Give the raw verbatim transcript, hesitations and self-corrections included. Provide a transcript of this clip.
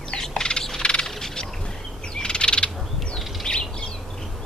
(no speech)